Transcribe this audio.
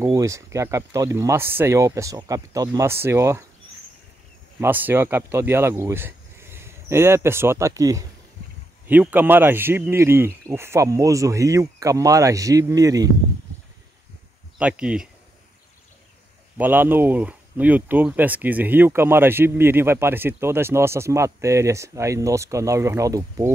Alagoas, que é a capital de Maceió, pessoal. Capital de Maceió. Maceió é a capital de Alagoas. E é, pessoal, tá aqui. Rio Camaragibe Mirim, o famoso Rio Camaragibe Mirim. Tá aqui. Vai lá no YouTube, pesquise Rio Camaragibe Mirim, vai aparecer todas as nossas matérias aí no nosso canal Jornal do Povo.